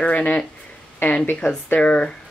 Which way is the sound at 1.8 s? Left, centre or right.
Left.